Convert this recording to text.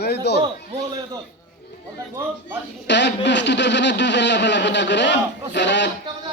এক বিস্কিটের জন্য দুজন লাফালাফি না করে যারা।